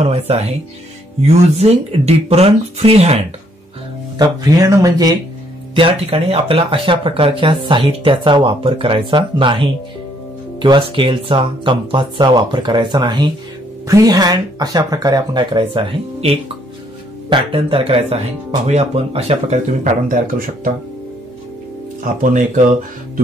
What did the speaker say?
बनवायचा आहे using different free hand. आता फ्री हँड म्हणजे त्या ठिकाणी आपल्याला अशा प्रकारच्या साहित्याचा वापर करायचा नाही किंवा स्केलचा, कंपासचा वापर करायचा नाही. फ्री हँड अशा प्रकारे आपण काय करायचं आहे, एक पॅटर्न तयार करायचा आहे. पाहूया आपण, अशा प्रकारे तुम्ही पॅटर्न तयार करू शकता. आपण एक.